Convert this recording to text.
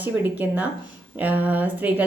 പിടിക്കുന്ന സ്ത്രീകൾ.